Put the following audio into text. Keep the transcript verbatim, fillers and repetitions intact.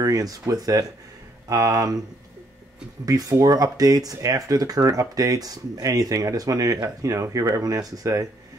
Experience with it. Um, before updates, after the current updates, anything. I just want to, uh, you know, hear what everyone has to say.